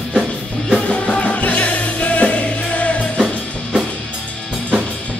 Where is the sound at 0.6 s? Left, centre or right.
Left.